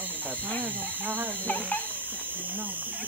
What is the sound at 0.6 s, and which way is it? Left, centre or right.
Speech, right.